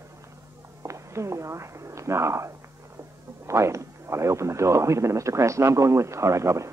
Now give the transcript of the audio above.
There you are. Now, quiet while I open the door. Oh, wait a minute, Mr. Cranston. I'm going with you. All right, Robert.